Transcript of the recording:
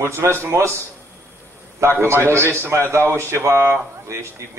Mulțumesc frumos! Dacă mai dorești să mai adaugi ceva, ești.